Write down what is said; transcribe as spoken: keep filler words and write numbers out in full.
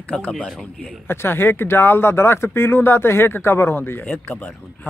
Cover होंदी है। अच्छा, एक जाल दा दरख्त पीलू दा ते एक कबर होंदी है। एक कबर होंदी।